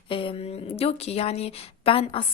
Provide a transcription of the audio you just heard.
Diyor ki yani ben aslında.